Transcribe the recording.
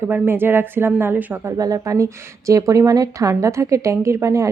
এবার মেজে রাখছিলাম, নাহলে সকালবেলার পানি যে পরিমাণে ঠান্ডা থাকে ট্যাঙ্কির পানি। আর।